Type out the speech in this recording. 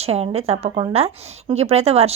చేయండి తప్పకుండా. ఇంక ఇప్పుడైతే వర్షం.